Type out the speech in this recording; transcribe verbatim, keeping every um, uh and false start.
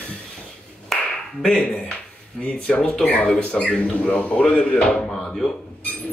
Bene, inizia molto male questa avventura. Ho paura di aprire l'armadio.